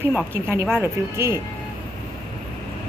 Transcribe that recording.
พี่หมอกินคานิว่าหรือฟิวกี้